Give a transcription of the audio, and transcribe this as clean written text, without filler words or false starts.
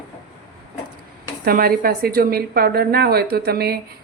તમારી પાસે જો મિલ્ક પાવડર ના હોય તો તમે